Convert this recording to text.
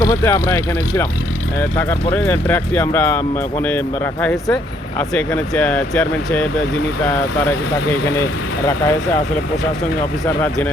মধ্যে আমরা এখানে ছিলাম। থাকার পরে ট্র্যাকটি আমরা ওখানে রাখা হয়েছে। আছে এখানে চেয়ারম্যান সাহেব যিনি তাকে এখানে রাখা হয়েছে। আসলে প্রশাসনিক অফিসাররা জেনে।